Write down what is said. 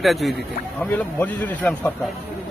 এটা জুই দিতেন। আমি হলাম মজিজুল ইসলাম সরকার।